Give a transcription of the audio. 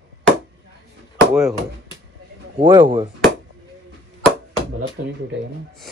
ओए होए ओए होए, बल्ब तो नहीं टूटेगा ना?